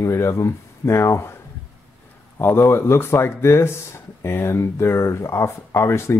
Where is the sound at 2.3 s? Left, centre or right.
Left.